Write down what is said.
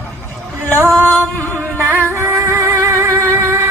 ลมหนาว